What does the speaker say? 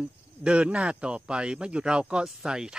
เดินหน้าต่อไปไม่หยุดเราก็ใส่